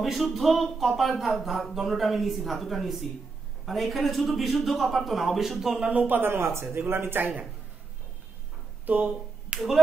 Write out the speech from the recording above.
অবিশুদ্ধ copper দণ্ডটা আমি নিছি, ধাতুটা নিছি, মানে এখানে শুধু বিশুদ্ধ কপার তো না, অবিশুদ্ধ অন্যান্য উপাদানও আছে যেগুলো আমি চাই না। তো এগুলো।